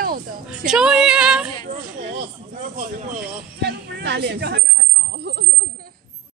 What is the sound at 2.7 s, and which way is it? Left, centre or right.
Speech, right.